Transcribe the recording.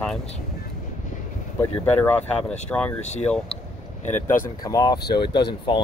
Times, but you're better off having a stronger seal and it doesn't come off, so it doesn't fall.